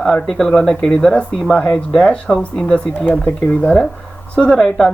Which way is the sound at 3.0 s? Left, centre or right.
Left.